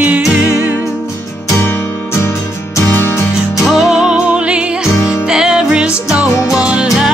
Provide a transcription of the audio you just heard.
You. Holy, there is no one.